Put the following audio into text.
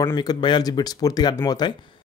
మీకు biology bits పూర్తిగా అర్థమవుతాయి.